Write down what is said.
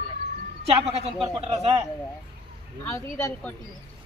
ಚಾ ಪಕ್ಕ ಸ್ವಲ್ಪ ಕೊಟ್ರ ಸರ್. ಅವ್ರಿಗೆ ಇದನ್ನು ಕೊಟ್ಟಿನಿ.